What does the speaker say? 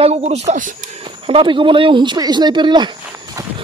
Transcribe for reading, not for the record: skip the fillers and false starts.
Tago ko doon sa taas. Hanapin ko muna yung sniper nila.